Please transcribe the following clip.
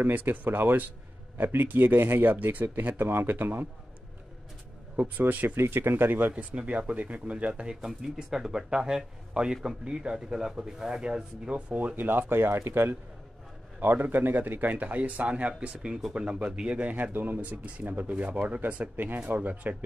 में इसके flowers apply किए गए हैं, ये आप देख सकते हैं तमाम के तमाम। खूबसूरत शिफली चिकनकारी वर्क इसमें भी आपको देखने को मिल जाता है। कंप्लीट इसका दुपट्टा है और ये कंप्लीट आर्टिकल आपको दिखाया गया 04 इलाफ का ये आर्टिकल। ऑर्डर करने का तरीका इंतहाई आसान है, आपकी स्क्रीन के ऊपर नंबर दिए गए हैं, दोनों में से किसी नंबर पर भी आप ऑर्डर कर सकते हैं और वेबसाइट।